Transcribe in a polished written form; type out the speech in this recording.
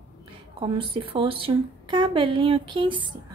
Como se fosse um cabelinho aqui em cima.